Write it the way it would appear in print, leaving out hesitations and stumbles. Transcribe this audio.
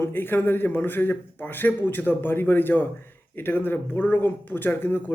এইখানে দাঁড়িয়ে যে মানুষের যে পাশে পৌঁছে দেওয়া, বাড়ি বাড়ি যাওয়া, এটা কিন্তু একটা বড় রকম প্রচার কিন্তু।